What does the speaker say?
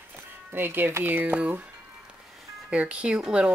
They give you their cute little